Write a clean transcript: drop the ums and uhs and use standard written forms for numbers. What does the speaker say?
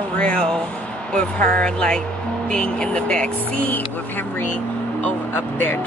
Real with her like being in the back seat with Henry over up there.